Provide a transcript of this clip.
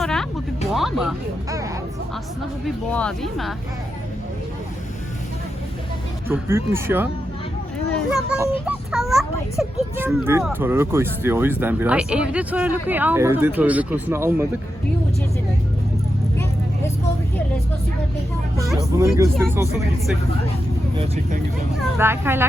Ören, bu bir boğa mı? Evet. Aslında bu bir boğa, değil mi? Çok büyükmüş ya. Evet. Ben de tavuk çıkacağım. Şimdi Tororoko istiyor, o yüzden biraz. Ay, evde Toroloko'yu almadım. Evde Tororokosunu almadık. Let's go over here. Let's go see what they have. Ya bunların gösterisi olsa da gitsek. Gerçekten güzel. Berkaylar.